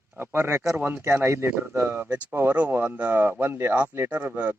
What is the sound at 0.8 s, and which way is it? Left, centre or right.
Speech, right.